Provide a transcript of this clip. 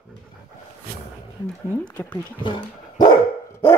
Mm-hmm. They're pretty girl.